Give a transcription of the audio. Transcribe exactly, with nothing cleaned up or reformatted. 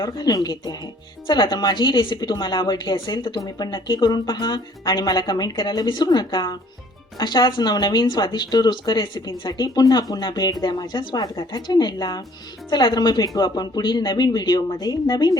घालून घेते आहे. चला तर माझी ही रेसिपी तुम्हाला आवडली असेल तर तुम्ही पण नक्की करून पहा आणि मला कमेंट करायला विसरू नका. अशाच नवनवीन स्वादिष्ट रुचकर रेसिपींसाठी पुन्हा पुन्हा भेट द्या माझ्या स्वादगाथा चॅनेलला. चला तर मग भेटू आपण पुढील नवीन व्हिडिओमध्ये नवीन.